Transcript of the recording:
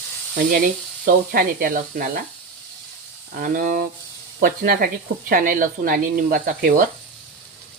म्हणजे आणि चव छान येते लसणाला आणि पचनासाठी खूप छान आहे लसूण आणि निंबाचा फ्लेवर.